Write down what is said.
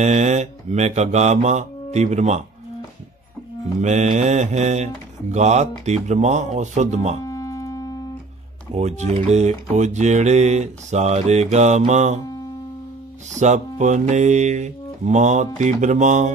मैं का गा मा तीव्र मा, मैं है गा तीव्र मा और शुद्ध मा। उजड़े उजड़े सारे गा मा सपने मा तीव्र मा।